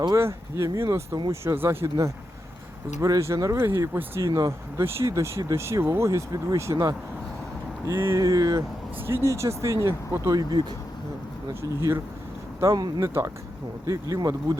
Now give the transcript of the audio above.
Але є мінус, тому що західне узбережжя Норвегії постійно дощі, дощі, дощі, вологість підвищена. І в східній частині, по той бік, значить, гір, там не так. От, і клімат буде.